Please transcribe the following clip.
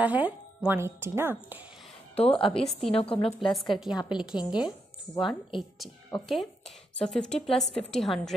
है? 180 ना। तो अब इस तीनों को हम लोग प्लस करके यहाँ पे लिखेंगे 180। Okay, so 50 plus 50 100।